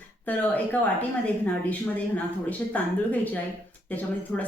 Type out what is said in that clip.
तर एका वाटीमध्ये म्हणा, डिशमध्ये म्हणा, थोडेसे तांदूळ घ्यायचे आहे. त्याच्यामध्ये थोडासा